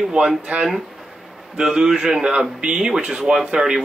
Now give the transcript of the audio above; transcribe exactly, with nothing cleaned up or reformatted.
one ten, Delusion B, which is one thirty.